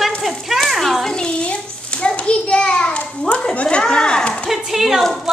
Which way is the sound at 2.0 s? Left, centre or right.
Left.